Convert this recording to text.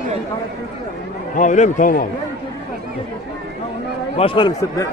Ha öyle mi? Tamam abi. Başkanım.